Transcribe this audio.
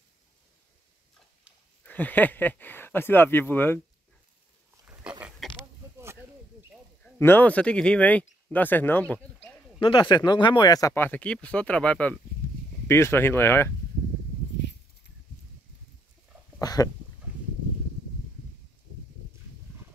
A tilapia pulando. Não, só tem que vir, vem. Não dá certo não, pô. Não dá certo não, vai molhar essa parte aqui, pô. Só trabalho pra peso pra gente levar.